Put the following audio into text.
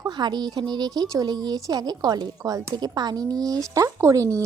হাঁড়ি এখানে রেখেই চলে গিয়েছি আগে কলে, কল থেকে পানি নিয়ে এসটা করে নিয়ে।